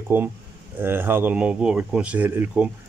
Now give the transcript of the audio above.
هذا الموضوع ويكون سهل لكم.